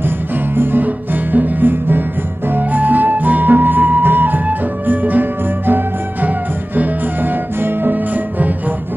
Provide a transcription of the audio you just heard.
(no speech)